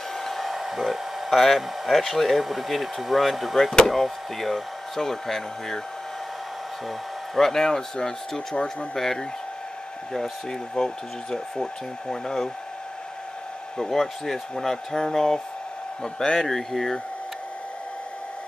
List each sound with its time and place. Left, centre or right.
0.2 s hair dryer: centre
1.3 s speech: centre
7.3 s speech: centre
13.8 s speech: centre